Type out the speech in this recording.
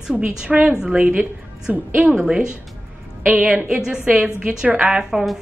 To be translated to English, and it just says get your iPhone.